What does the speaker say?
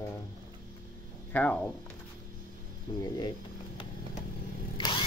Khá ổn, mình nghĩ vậy.